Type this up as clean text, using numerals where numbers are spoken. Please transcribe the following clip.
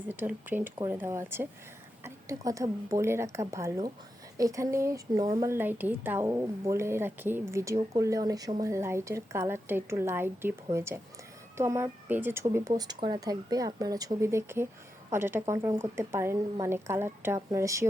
Digital print করে দেওয়া আছে। আরেকটা কথা বলে রাখা ভালো, এখানে নর্মাল লাইটই, তাও বলে রাখি, ভিডিও করলে অনেক সময় লাইটের কালারটা একটু লাইট ডিপ হয়ে যায়। তো আমার পেজে ছবি পোস্ট করা থাকবে, আপনারা ছবি দেখে অর্ডারটা কনফার্ম করতে পারেন, মানে কালারটা আপনারা শিওর।